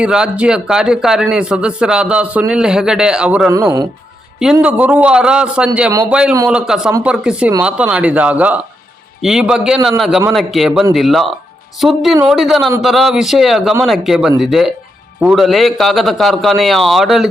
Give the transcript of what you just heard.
ರಾಜ್ಯ ಕಾರ್ಯಕಾರಿಣಿ ಸದಸ್ಯರಾದ ಸುನಿಲ್ ಹೆಗಡೆ ಅವರನ್ನು ಇಂದು ಗುರುವಾರ ಸಂಜೆ ಮೊಬೈಲ್ ಮೂಲಕ ಸಂಪರ್ಕಿಸಿ ಮಾತನಾಡಿದಾಗ, ಈ ಬಗ್ಗೆ ನನ್ನ ಗಮನಕ್ಕೆ ಬಂದಿಲ್ಲ, ಸುದ್ದಿ ನೋಡಿದ ನಂತರ ವಿಷಯ ಗಮನಕ್ಕೆ ಬಂದಿದೆ. ಕೂಡಲೇ ಕಾಗದ ಕಾರ್ಖಾನೆಯ ಆಡಳಿತ.